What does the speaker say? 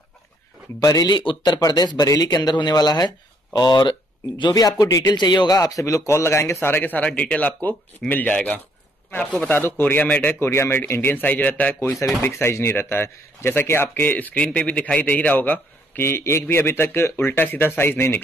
बरेली, उत्तर प्रदेश, बरेली के अंदर होने वाला है। और जो भी आपको डिटेल चाहिए होगा आप सभी लोग कॉल लगाएंगे, सारा के सारा डिटेल आपको मिल जाएगा। मैं आपको बता दूं कोरिया मेड है, Korea made Indian size रहता है, कोई सा भी बिग साइज नहीं रहता है। जैसा कि आपके स्क्रीन पे भी दिखाई दे ही रहा होगा कि एक भी अभी तक उल्टा सीधा साइज नहीं निकला।